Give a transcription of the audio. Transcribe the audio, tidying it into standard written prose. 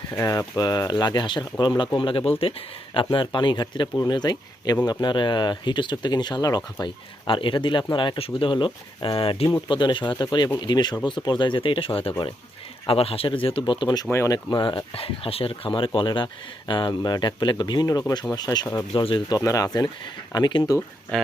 লাগে হাঁসের গরম কম লাগে বলতে আপনার পানির ঘাটতিটা পূরণ হয়ে যায় এবং আপনার হিট স্ট্রোক থেকে ইনশাআল্লাহ রক্ষা পায়। আর এটা দিলে আপনার আরেকটা সুবিধা হলো ডিম উৎপাদনে সহায়তা করে এবং ডিমের সর্বোচ্চ পর্যায়ে যেতে এটা সহায়তা করে। আবার হাঁসের যেহেতু বর্তমান সময়ে অনেক হাঁসের খামারে কলেরা, ড্যাক প্লেগ বা বিভিন্ন রকমের সমস্যায় জর্জরিত আপনারা আছেন, আমি কিন্তু